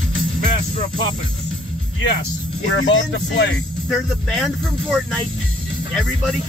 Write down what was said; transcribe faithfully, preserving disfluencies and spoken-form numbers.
Master of Puppets. Yes, we're about to play. Them, they're the band from Fortnite. Everybody